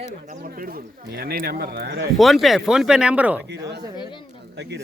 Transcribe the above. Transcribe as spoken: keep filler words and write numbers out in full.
PhonePe PhonePe number.